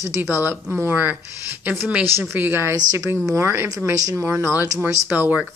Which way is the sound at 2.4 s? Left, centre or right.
Right.